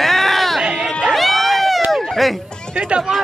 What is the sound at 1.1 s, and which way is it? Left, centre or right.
Run, centre.